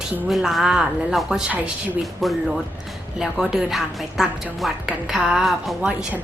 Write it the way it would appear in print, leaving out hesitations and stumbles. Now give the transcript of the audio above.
ทิ้งเวลาและเราก็ใช้ชีวิตบนรถ แล้วก็เดินทางไปต่างจังหวัดกันค่ะ เพราะว่าอีฉัน